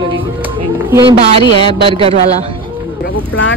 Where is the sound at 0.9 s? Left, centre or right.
Centre.